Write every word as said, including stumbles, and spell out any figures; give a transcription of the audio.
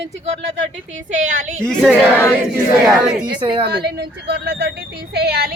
నుంచి గొర్రెలదొడ్డి తీసేయాలి. తీసేయాలి, తీసేయాలి, తీసేయాలి. ఎస్సీ కాలనీ నుంచి గొర్రెలదొడ్డి తీసేయాలి.